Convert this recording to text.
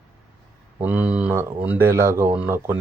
ఉండేలాగా ఉన్న కొన్ని.